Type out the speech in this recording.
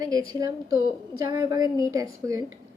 গেছিলাম। তো যারা এবারে নিট অ্যাসপিরেন্ট।